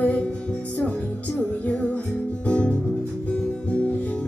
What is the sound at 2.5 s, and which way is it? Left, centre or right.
Music, left.